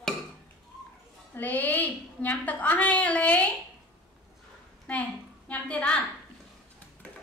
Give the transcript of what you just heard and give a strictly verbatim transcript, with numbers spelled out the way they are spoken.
លីញ៉ាំទឹកអស់ហើយលីណែញ៉ាំទៀតអត់?